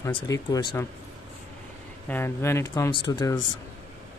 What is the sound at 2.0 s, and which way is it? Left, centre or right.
Speech, centre.